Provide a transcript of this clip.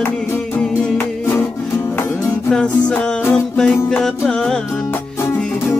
Entah sampai kapan hidup.